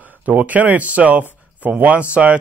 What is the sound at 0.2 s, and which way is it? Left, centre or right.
A man's voice, right.